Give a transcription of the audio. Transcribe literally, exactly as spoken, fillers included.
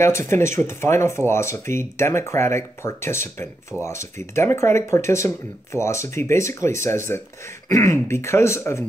Now to finish with the final philosophy, democratic participant philosophy. The democratic participant philosophy basically says that because of